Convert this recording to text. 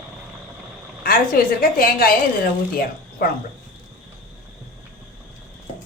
அரைச்சி வச்சுருக்க தேங்காயை இதில் ஊற்றிடணும் குழம்புல.